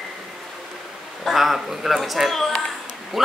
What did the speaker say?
Wah, aku iki lagi saya.